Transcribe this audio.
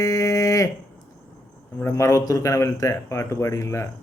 നമ്മുടെ മറവത്തൂർ കനവിലത്തെ പാട്ട് പാടിയുള്ള.